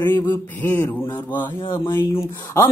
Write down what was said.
அறிவு பேருணர்வாய் அமையும்.